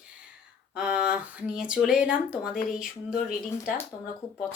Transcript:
নিয়ে চলে এলাম তোমাদের এই সুন্দর রিডিংটা। তোমরা খুব